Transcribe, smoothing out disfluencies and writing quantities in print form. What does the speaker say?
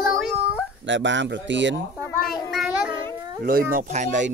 ដែលបានប្រទានលុយមកផែនដី។